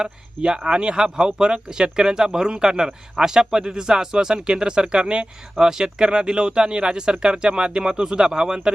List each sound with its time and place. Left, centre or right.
0.0 s speech: right
5.5 s speech: right